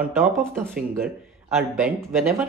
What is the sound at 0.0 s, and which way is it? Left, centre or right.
Speech, centre.